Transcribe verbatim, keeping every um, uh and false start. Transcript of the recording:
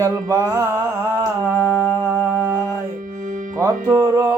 ভাই কত।